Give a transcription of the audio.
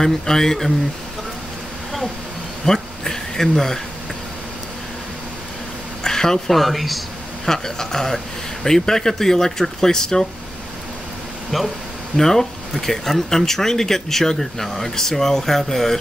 I am... What in the... How far? Are you back at the electric place still? Nope. No? Okay, I'm trying to get Juggernog, so I'll have a